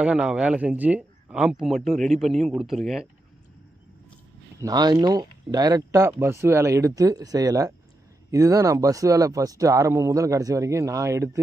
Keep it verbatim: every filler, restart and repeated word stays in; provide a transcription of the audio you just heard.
நான் வேலை செஞ்சு ஆம்பு மட்டும் ரெடி பண்ணியும் கொடுத்துருக்கேன். நான் இன்னும் டைரெக்டாக பஸ்ஸு வேலை எடுத்து செய்யலை. இதுதான் நான் பஸ் வேலை ஃபஸ்ட்டு ஆரம்பம் முதல் கடைசி வரைக்கும் நான் எடுத்து.